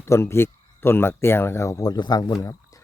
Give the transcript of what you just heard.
ต้นพริกต้นหมากแตงแล้วก็ข้าวโพดอยู่ฝั่งพุ่นครับ